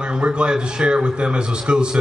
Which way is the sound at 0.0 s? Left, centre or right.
Centre.